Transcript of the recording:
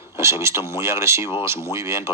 Los he visto muy agresivos, muy bien.